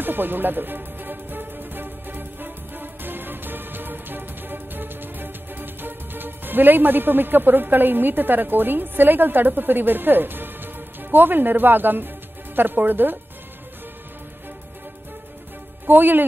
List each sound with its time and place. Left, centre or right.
0.0 s music: right
12.5 s speech: right
15.9 s speech: right